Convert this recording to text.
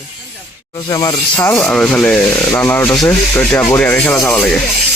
আছে আমাৰ ছাৰ আৰু এইফালে ৰানাৰত আছে। তো এতিয়া বঢ়িয়াকৈ খেলা চাব লাগে।